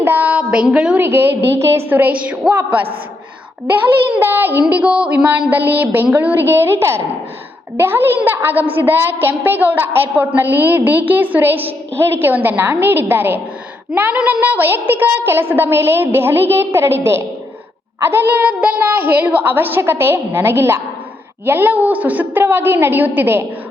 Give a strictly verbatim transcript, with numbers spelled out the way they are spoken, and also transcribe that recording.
ಬೆಂಗಳೂರಿಗೆ ಡಿಕೆ ಸುರೇಶ್ ವಾಪಸ್. ದೆಹಲಿಯಿಂದ ಇಂಡಿಗೋ ವಿಮಾನದಲ್ಲಿ ಬೆಂಗಳೂರಿಗೆ ರಿಟರ್ನ್. ದೆಹಲಿಯಿಂದ ಆಗಮಿಸಿದ ಕೆಂಪೇಗೌಡ ಏರ್ಪೋರ್ಟ್ನಲ್ಲಿ ಡಿಕೆ ಸುರೇಶ್ ಹೇಳಿಕೆಯೊಂದನ್ನು ನೀಡಿದ್ದಾರೆ. ನಾನು ನನ್ನ ವೈಯಕ್ತಿಕ ಕೆಲಸದ ಮೇಲೆ ದೆಹಲಿಗೆ ತೆರಳಿದ್ದೆ. ಅದೆಲ್ಲದನ್ನ ಹೇಳುವ ಅವಶ್ಯಕತೆ ನನಗಿಲ್ಲ. ಎಲ್ಲವೂ ಸುಸೂತ್ರವಾಗಿ ನಡೆಯುತ್ತಿದೆ.